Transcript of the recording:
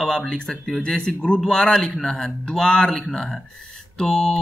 अब आप लिख सकते हो। जैसे गुरुद्वारा लिखना है, द्वार लिखना है, तो।